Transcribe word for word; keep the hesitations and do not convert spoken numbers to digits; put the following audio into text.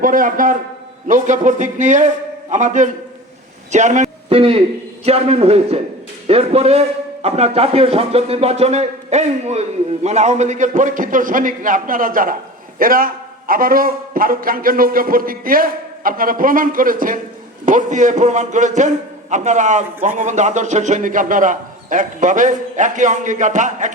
পরে আপনার নৌকা প্রতীক নিয়ে আমাদের চেয়ারম্যান, তিনি চেয়ারম্যান হয়েছেন। এরপরে আপনার জাতীয় সংসদ নির্বাচনে এই মানে আওয়ামী লীগের পরীক্ষিত সৈনিকরা আপনারা যারা, এরা আবারও ফারুক খানকে নৌকা প্রতীক দিয়ে আপনারা প্রমাণ করেছেন, ভোট দিয়ে প্রমাণ করেছেন আপনারা বঙ্গবন্ধু আদর্শ সৈনিক, আপনারা একভাবে একই অঙ্গে গাথা।